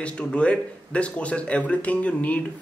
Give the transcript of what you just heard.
To do it. This course has everything you need.